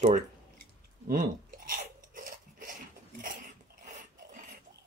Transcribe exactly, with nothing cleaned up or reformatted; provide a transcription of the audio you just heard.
Story. Mm.